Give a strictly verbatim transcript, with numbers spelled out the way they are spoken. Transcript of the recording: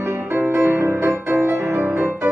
(no speech)